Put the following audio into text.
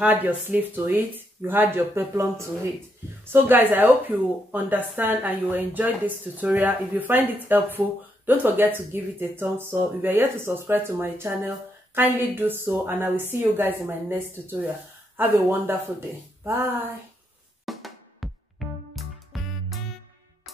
Add your sleeve to it, you add your peplum to it. So guys, I hope you understand and you enjoyed this tutorial. If you find it helpful, don't forget to give it a thumbs up. If you are yet to subscribe to my channel, kindly do so, and I will see you guys in my next tutorial. Have a wonderful day. Bye.